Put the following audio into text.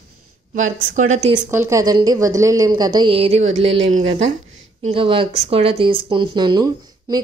Works కూడా తీసుకోవాలి కదండి, వదిలేయలేము కదా, ఏది వదిలేయలేము కదా. ఇంకా వర్క్స్ కూడా తీసుకుంటున్నాను. మీకు.